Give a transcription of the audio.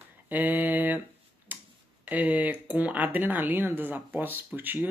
Com a adrenalina das apostas esportivas.